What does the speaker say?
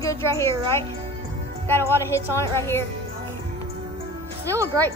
Goods right here, right? Got a lot of hits on it right here. Still a great